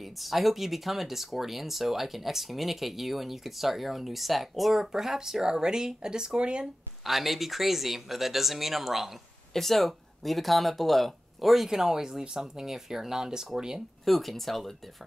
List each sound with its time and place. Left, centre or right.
0.0 s speech: centre; by 6.7 s right
7.1 s speech: centre
9.5 s speech: centre
11.7 s speech: centre
14.0 s speech: centre